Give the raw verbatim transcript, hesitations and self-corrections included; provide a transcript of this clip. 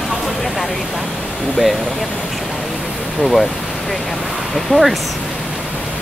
You have battery back? Uber. You have an extra battery with you? For what? For your camera? Of course.